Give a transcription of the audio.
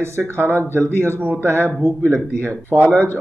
इससे खाना जल्दी हजम होता है, भूख भी लगती है। फालज।